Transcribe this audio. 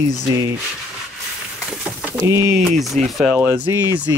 Easy. Easy, fellas, easy.